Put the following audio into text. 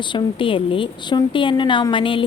ಶುಂಠಿಯನ್ನು ನಾವು ಮನೆಯಲ್ಲಿ.